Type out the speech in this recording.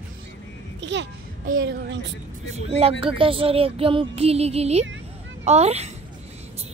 ठीक है। और ये देखो फ्रेंड्स, लग कैसे रही एकदम गीली गीली और।